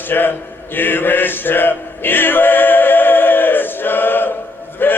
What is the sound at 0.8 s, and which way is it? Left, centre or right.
Music, left.